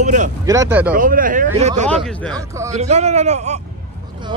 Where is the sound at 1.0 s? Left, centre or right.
Right.